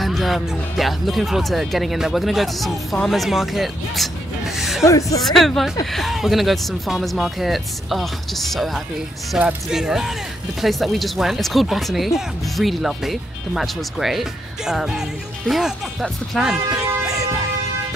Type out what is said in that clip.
And yeah, looking forward to getting in there. We're gonna go to some farmers market. So sorry. We're gonna go to some farmers markets. Oh, just so happy to be here. The place that we just went, it's called Botany. Really lovely. The match was great. But yeah, that's the plan.